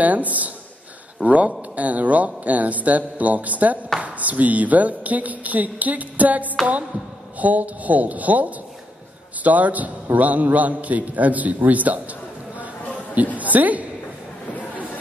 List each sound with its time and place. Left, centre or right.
0.0 s speech: right
13.4 s a woman's voice: right